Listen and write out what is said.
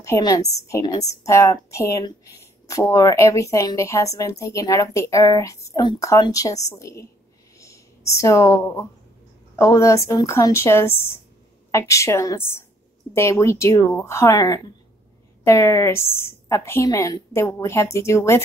Payments, paying for everything that has been taken out of the earth unconsciously. So all those unconscious actions that we do harm, there's a payment that we have to do with.